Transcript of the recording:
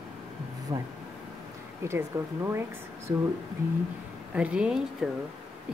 1. It has got no x, so we arrange the